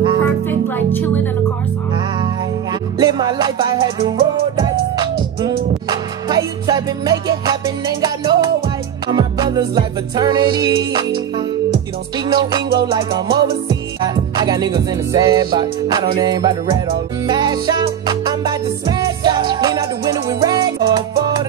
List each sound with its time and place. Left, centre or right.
0.2 s music: centre
3.0 s music: centre